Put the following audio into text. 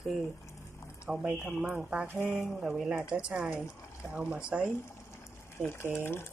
คือ เอาใบทำมั่งตากแห้งแล้วเวลาจะใช้ก็เอามาใส่ ในแกง